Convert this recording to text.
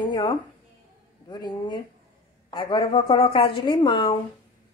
Ó, durinha. Agora eu vou colocar de limão.